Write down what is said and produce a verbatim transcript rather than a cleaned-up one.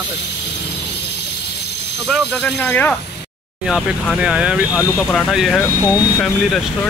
अबे वो गगन कहाँ गया? यहाँ पे खाने आए हैं अभी आलू का पराठा। ये है ओम फैमिली रेस्टोरेंट।